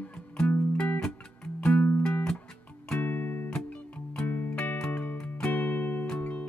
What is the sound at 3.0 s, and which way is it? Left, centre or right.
Music, left.